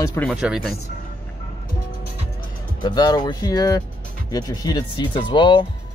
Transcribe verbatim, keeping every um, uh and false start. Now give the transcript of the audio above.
That's pretty much everything. Got that over here. You get your heated seats as well.